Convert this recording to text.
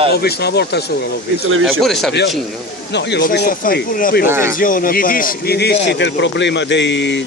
L'ho visto una volta sola, l'ho visto. In televisione. Eppure sta vicino. No, io l'ho visto qui. Gli dissi del problema dei.